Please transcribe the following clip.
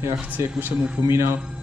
Já chci, jak už jsem upomínal,